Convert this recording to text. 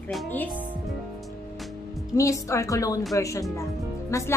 Is mist or cologne version lang. Mas